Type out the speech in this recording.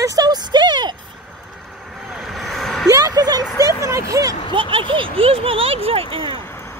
They're so stiff. Yeah, because I'm stiff and I can't use my legs right now.